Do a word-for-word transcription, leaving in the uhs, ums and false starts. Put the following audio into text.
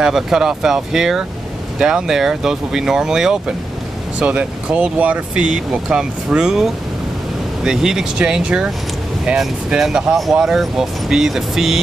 Have a cutoff valve here, down there. Those will be normally open so that cold water feed will come through the heat exchanger, and then the hot water will be the feed.